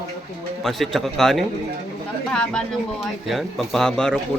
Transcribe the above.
Pansit tsaka kanin. Pampahaba ng buhay. Yan, pampahaba raw po.